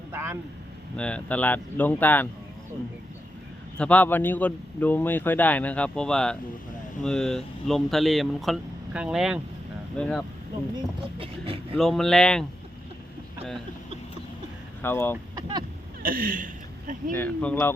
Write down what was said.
ตาล นะตลาดดงตาล สภาพวันนี้ก็ดูไม่ค่อยได้นะครับ เพราะว่า มือลมทะเลมันค่อนข้างแรงนะครับ ลมมันแรง เออ ครับผม เนี่ยพวกเรา